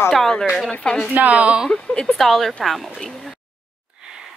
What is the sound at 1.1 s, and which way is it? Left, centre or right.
Speech, right.